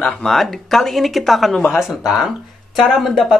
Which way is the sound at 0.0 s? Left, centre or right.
Centre.